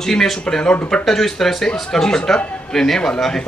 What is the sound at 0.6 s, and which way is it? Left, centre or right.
Speech, left.